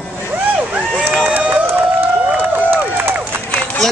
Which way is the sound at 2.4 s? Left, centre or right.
Right.